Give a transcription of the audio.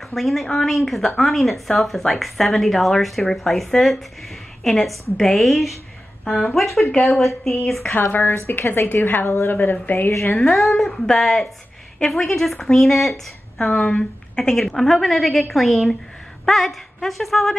Clean the awning because the awning itself is like $70 to replace it, and it's beige, which would go with these covers because they do have a little bit of beige in them. But if we can just clean it, I'm hoping it'll get clean, but that's just all I've